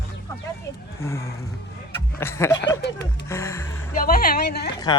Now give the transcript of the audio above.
หอมแก้มที เดี๋ยวมาหาใหม่นะ คร